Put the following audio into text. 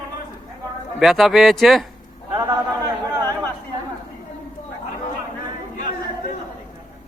ব্যথা পেয়েছে।